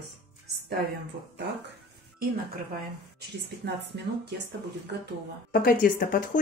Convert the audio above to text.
Ставим вот так и накрываем. Через 15 минут тесто будет готово. Пока тесто подходит,